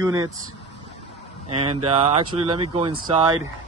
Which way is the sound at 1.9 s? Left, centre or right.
Centre.